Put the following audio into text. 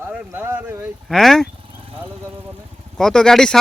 আরে না রে ভাই। হ্যাঁ, কত গাড়ি।